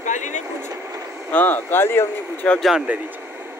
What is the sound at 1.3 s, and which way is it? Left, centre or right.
Speech, left.